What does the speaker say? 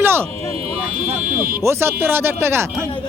75,000 টাকা।